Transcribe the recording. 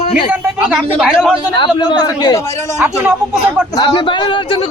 মিজান ভাই বলুক, আপনি ভাইরাল হওয়ার জন্য আপনি বলতেছেন কে? আপনি অপপ্রচার করতেছেন। আপনি ভাইরাল হওয়ার জন্য।